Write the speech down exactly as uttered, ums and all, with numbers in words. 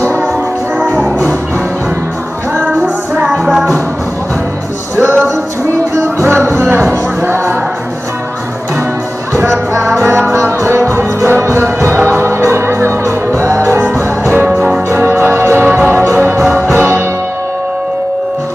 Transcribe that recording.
Santa Claus upon the sidewalk, you stole the twinkle from the stars, took all of my blankets from the car last night.